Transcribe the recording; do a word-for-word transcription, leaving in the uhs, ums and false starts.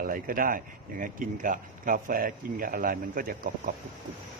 อะไรก็ได้ยังไงกินกับกาแฟกินกับอะไรมันก็จะกรอบกรอบกรุบกรุบ。